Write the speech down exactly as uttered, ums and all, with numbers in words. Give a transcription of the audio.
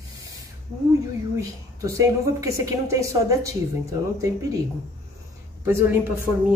Ui, ui, ui. Tô sem luva porque esse aqui não tem soda ativa, então não tem perigo. Depois eu limpo a forminha.